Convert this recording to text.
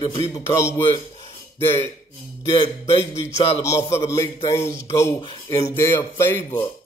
The people come with that basically try to motherfucker make things go in their favor.